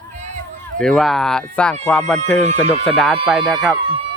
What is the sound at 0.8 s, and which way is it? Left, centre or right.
Speech, centre.